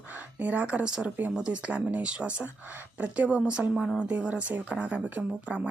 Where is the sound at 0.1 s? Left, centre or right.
Right.